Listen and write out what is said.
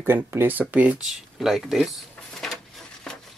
You can place a page like this.